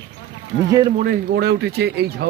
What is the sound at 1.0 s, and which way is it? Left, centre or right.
Speech, right.